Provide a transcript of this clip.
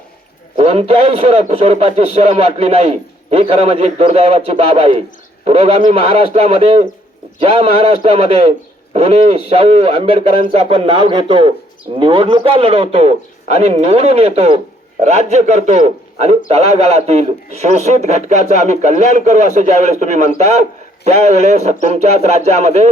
कोणत्याही स्वरूपाची शरम वाटली नाही. ही खरं म्हणजे एक दुर्दैवाची बाब आहे. पुरोगामी महाराष्ट्रामध्ये, ज्या महाराष्ट्रामध्ये फुले, शाहू, आंबेडकरांचं आपण नाव घेतो, निवडणुका लढवतो आणि निवडून येतो, राज्य करतो आणि तळागाळातील शोषित घटकाचं आम्ही कल्याण करू असं ज्यावेळेस तुम्ही म्हणता, त्यावेळेस तुमच्याच राज्यामध्ये.